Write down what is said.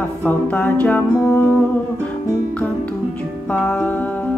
A falta de amor, um canto de paz.